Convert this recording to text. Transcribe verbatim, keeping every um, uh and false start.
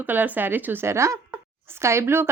Colour sari చూసారా? Sky blue.